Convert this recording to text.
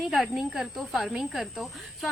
Gardening करतो, farming करतो. So.